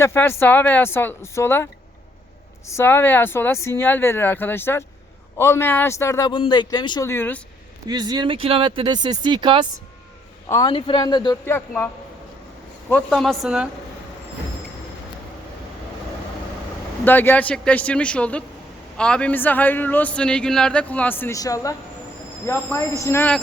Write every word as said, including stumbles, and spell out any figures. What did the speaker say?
Sefer sağa veya sola sağa veya sola sinyal verir arkadaşlar. Olmayan araçlarda bunu da eklemiş oluyoruz. yüz yirmi kilometrede sesli ikaz, ani frende dörtlü yakma kodlamasını da gerçekleştirmiş olduk. Abimize hayırlı olsun, iyi günlerde kullansın inşallah. Yapmayı düşünen